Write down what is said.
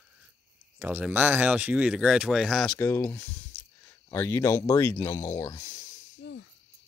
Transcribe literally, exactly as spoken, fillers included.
'Cause in my house, you either graduate high school or you don't breathe no more. Mm.